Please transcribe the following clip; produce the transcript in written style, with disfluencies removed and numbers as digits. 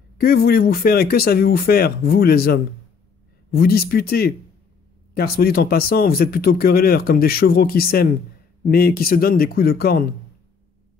Que voulez-vous faire et que savez-vous faire, vous les hommes? Vous disputez, car soit dit en passant, vous êtes plutôt querelleurs, comme des chevreaux qui s'aiment, mais qui se donnent des coups de corne.